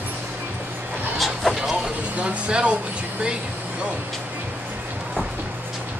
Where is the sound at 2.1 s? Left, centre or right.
Right.